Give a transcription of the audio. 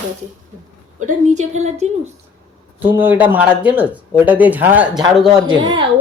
আছে, ওটা নিচে ফেলার জিনিস। তুমি ওইটা মারার জিনিস, ওইটা দিয়ে ঝাড়ু দেওয়ার জিনিস। হ্যাঁ।